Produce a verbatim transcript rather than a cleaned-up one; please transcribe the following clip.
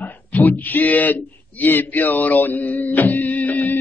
부친 이별언니.